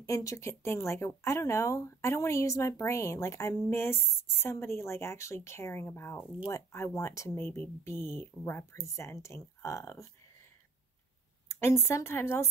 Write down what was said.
intricate thing. Like, I don't know. I don't want to use my brain. Like, I miss somebody like actually caring about what I want to maybe be representing of. And sometimes I'll